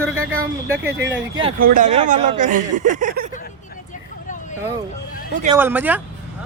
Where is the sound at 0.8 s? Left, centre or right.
Right.